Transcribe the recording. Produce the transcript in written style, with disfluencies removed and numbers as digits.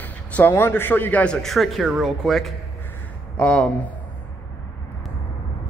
So I wanted to show you guys a trick here real quick.